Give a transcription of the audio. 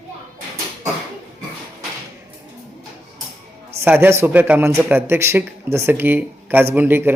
साध्या सोप्या कामांचं प्रात्यक्षिक, जसं की काचगुंडी.